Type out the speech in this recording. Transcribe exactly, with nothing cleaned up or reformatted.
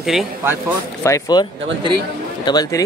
Three five four five four double three double three.